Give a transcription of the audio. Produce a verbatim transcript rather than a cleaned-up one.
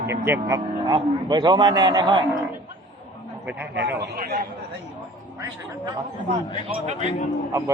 เข้มๆครับเอาเบอร์โทรมาแน่นะห้อย ไปทางไหนแล้ว เอาเบอร์